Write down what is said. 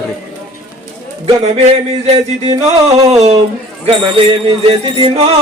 గణమేమి చేసి తినో, గణమేమి చేసి తినో.